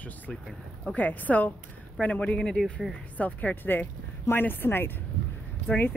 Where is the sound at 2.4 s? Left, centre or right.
Centre.